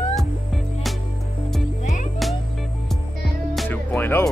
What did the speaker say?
2.0.